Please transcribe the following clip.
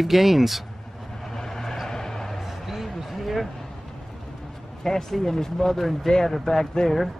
Gaines. Steve is here. Cassie and his mother and dad are back there.